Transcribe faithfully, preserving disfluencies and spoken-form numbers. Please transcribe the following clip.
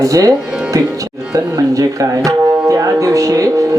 पाहिजे. कीर्तन म्हणजे काय? त्या दिवशी.